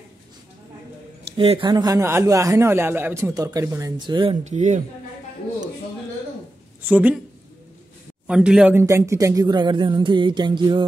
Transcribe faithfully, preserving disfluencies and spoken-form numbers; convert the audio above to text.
ए खानु खानु, आलु आएन अहिले, आलु आएपछि म तरकारी बनाइदिन्छु है आन्टी। सोबिन आन्टीले अघि ट्याङ्की ट्याङ्की कुरा गर्दै हुनुहुन्थ्यो, यही ट्याङ्की हो।